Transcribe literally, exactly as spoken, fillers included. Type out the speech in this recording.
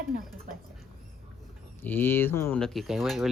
એ શું નક્કી કઈ હોય.